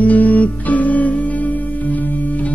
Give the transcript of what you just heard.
(no speech)